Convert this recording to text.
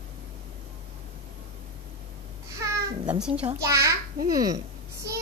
他諗清楚。也。